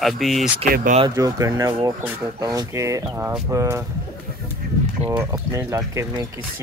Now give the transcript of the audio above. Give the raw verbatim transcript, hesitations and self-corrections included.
अभी इसके बाद जो करना है वो आपको बताता हूँ कि आप को अपने इलाके में किसी।